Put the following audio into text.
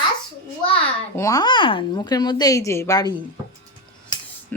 1। 1। মুখের মধ্যে এই যে বাড়ি।